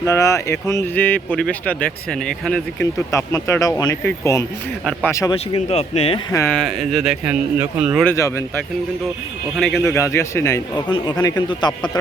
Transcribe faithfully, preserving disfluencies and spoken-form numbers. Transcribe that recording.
আপনারা এখন যে পরিবেশটা দেখছেন, এখানে যে কিন্তু তাপমাত্রাটা অনেকই কম। আর পাশাপাশি কিন্তু আপনি হ্যাঁ, এই যে দেখেন, যখন রোডে যাবেন তখন কিন্তু ওখানে কিন্তু গাছগাছড়ি নাই, ওখানে ওখানে কিন্তু তাপমাত্রা।